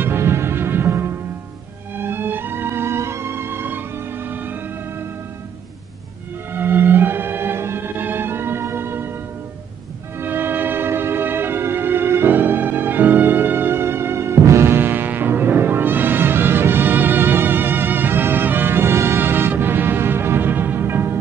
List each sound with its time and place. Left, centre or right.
0.0 s music: right
6.5 s music: right
10.2 s music: right